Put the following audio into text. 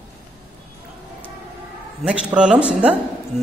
Next problems in the